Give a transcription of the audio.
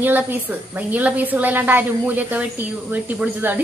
ഭംഗിയുള്ള പീസുകളെല്ലാണ്ട് അരുമൂലൊക്കെ വെട്ടി പൊളിച്ചതാണ്.